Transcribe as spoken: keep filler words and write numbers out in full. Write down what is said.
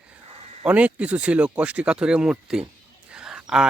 অনেক কিছু ছিল, কষ্টি কাথরের মূর্তি। আর।